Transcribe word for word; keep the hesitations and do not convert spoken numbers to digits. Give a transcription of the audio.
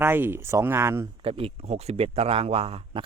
ไร่สองงานกับอีก หกสิบเอ็ด ตารางวานะ